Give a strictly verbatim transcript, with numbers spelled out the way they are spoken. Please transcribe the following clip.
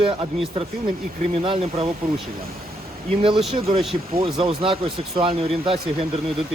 Адміністративним і кримінальним правопорушенням. І не лише, до речі, по за ознакою сексуальної орієнтації, гендерної ідентичності.